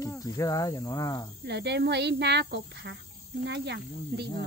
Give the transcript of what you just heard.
Chỉ thế đấy cho nó nè. Là đây mua ít na cột phá, na yang đi.